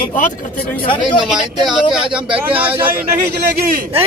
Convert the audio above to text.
बात करते कहीं। नुमाइंदे आके आज हम बैठे हैं, आज नहीं चलेगी।